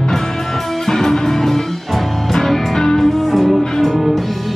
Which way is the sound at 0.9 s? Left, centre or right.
Centre.